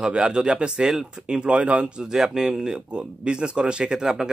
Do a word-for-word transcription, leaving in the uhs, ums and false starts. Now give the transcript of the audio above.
হবে। আর যদি আপনি সেলফ এমপ্লয়েড হন, যে আপনি বিজনেস করেন, সেক্ষেত্রে আপনাকে।